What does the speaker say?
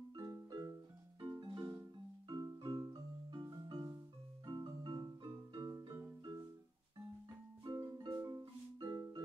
(no speech)